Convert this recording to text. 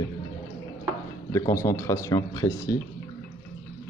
Des concentrations précises.